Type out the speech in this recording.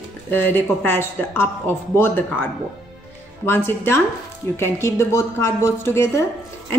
decoupage the up of both the cardboard. Once it's done, you can keep the both cardboards together and